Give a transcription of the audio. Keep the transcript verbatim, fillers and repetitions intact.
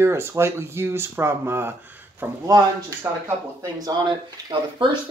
It's lightly used from, uh, from lunch. It's got a couple of things on it. Now the first